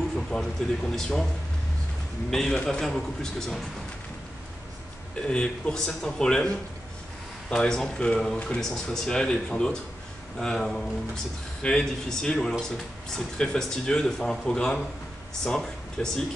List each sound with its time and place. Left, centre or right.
0.3 s speech: centre
2.3 s speech: centre
5.2 s speech: centre
7.5 s speech: centre